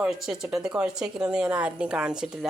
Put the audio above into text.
കുഴച്ച് വെച്ചിട്ട് അത് കുഴച്ച് വെക്കണമെന്ന് ഞാൻ ആരുടെയും കാണിച്ചിട്ടില്ല.